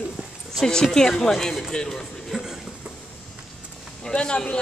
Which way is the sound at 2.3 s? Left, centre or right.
Centre.